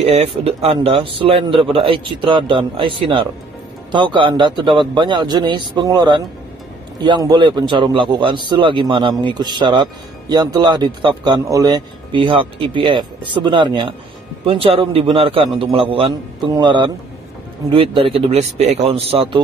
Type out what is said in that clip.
EPF Anda selain daripada iCitra dan iSinar. Tahukah Anda terdapat banyak jenis pengeluaran yang boleh pencarum lakukan selagi mana mengikut syarat yang telah ditetapkan oleh pihak EPF? Sebenarnya, pencarum dibenarkan untuk melakukan pengeluaran duit dari KWSP akaun 1